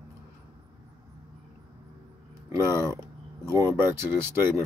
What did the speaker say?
Now, going back to this statement